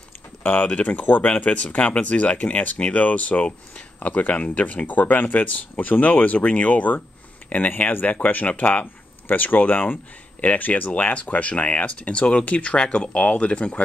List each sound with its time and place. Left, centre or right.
0.6 s speech: left
4.8 s speech: left